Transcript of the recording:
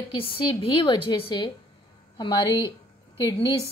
किसी भी वजह से हमारी किडनी।